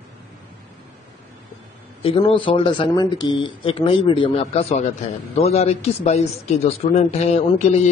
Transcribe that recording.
IGNOU solved assignment की एक नई वीडियो में आपका स्वागत है। 2021-22 के जो स्टूडेंट हैं उनके लिए।